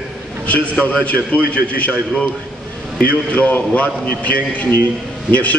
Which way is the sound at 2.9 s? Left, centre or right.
Left.